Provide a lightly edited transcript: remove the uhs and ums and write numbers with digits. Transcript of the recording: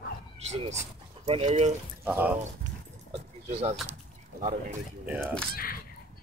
Just in the front area. So I think he just has a lot of energy. Yeah.